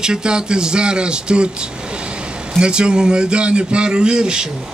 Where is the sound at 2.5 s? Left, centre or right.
Right.